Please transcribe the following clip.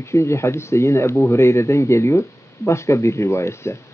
Üçüncü hadis de yine Ebu Hureyre'den geliyor. Başka bir rivayette.